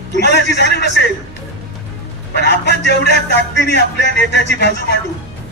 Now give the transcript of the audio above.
तुम्हाला याची जाणीव नसेल, पण आपण जेवढ्या ताकदीने आपल्या नेत्याची बाजू मांडू.